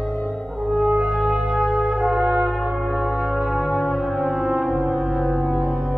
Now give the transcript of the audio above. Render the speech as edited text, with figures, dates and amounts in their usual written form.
(no speech)